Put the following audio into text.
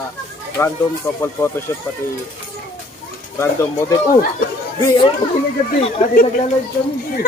Random couple photoshoot pati random model. Oh! Bi, ay, pagkinig, Bi. Adi, nagla-live kami, Bi.